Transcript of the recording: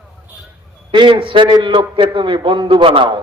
তিন শ্রেণীর লোককে তুমি বন্ধু বানাও।